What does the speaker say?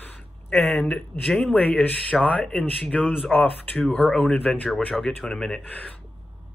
And Janeway is shot and she goes off to her own adventure, which I'll get to in a minute.